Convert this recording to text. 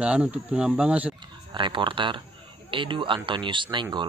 Dan untuk pengembangan. Reporter Edu Antonius Nainggolan.